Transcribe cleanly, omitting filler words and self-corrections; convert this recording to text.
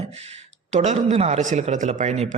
தொடர்ந்து நான் அரசியல் களத்தில் பயணிப்பேன்.